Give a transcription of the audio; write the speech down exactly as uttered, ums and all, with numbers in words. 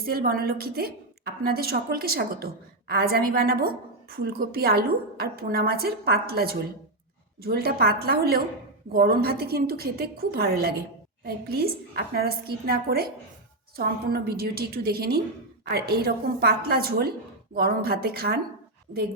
SL বনলক্ষ্মীতে আপনাদের সকলকে স্বাগত। আজ আমি বানাবো ফুলকপি আলু আর পোনা মাছের পাতলা ঝোল। ঝোলটা পাতলা হলেও গরম ভাতে কিন্তু খেতে খুব ভালো লাগে, তাই প্লিজ আপনারা স্কিপ না করে সম্পূর্ণ ভিডিওটি একটু দেখে নিন। আর এই রকম পাতলা ঝোল গরম ভাতে খান, দেখবেন।